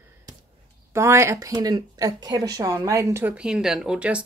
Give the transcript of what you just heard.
Buy a pendant, a cabochon made into a pendant, or just